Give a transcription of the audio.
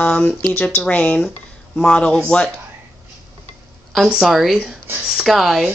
Egypt Rain model what... I'm sorry, Sky.